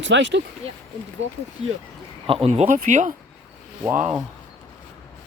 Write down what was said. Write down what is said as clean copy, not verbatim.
Zwei Stück? Ja, und Woche 4. Ah, und Woche 4? Wow.